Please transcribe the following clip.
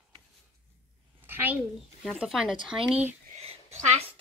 Tiny. You have to find a tiny plastic.